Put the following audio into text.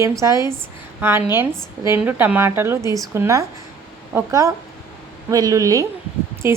Size onions, 2 టమాటాలు తీసుకున్న, ఒక వెల్లుల్లి.